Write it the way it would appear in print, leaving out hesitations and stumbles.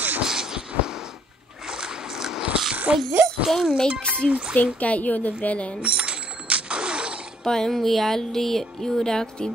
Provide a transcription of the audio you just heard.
Like, this game makes you think that you're the villain. But in reality, you would actually